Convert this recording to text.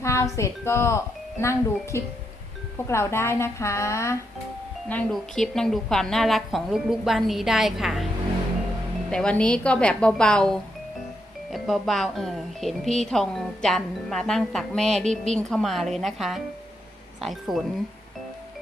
ข้าวเสร็จก็นั่งดูคลิป พวกเราได้นะคะ นั่งดูคลิปนั่งดูความน่ารักของลูกๆบ้านนี้ได้ค่ะ แต่วันนี้ก็แบบเบาๆ แบบเบาๆเห็นพี่ทองจันทร์มานั่งตักแม่รีบวิ่งเข้ามาเลยนะคะ สายฝน